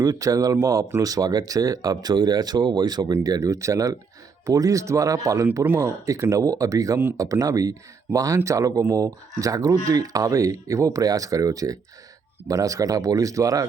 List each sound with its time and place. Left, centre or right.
0.0 s speech: right
3.1 s speech: right
5.7 s speech: right